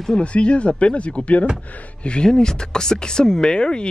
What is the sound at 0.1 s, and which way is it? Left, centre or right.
Speech, left.